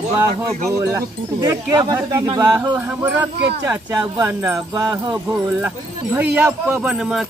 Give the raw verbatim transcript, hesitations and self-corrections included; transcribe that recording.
बाहो भोला देखे भतीजबा हो हमरो के चाचा बना बाहो भोला भैया पवन।